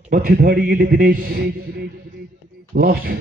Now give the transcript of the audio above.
ಮಧ್ಯದಾಳಿಯಲ್ಲಿ Dinesh. Last.